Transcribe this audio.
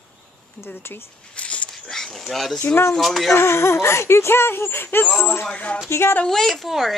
Into the trees. Oh my god, this is what you call me out. You can't. It's, oh my god. You gotta wait for it.